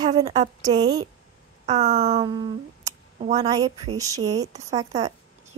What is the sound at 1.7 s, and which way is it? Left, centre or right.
A woman's voice, right.